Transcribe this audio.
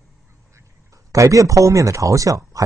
改变抛物面的朝向还。